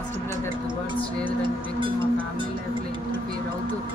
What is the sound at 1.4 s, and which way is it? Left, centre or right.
Cowbell, right.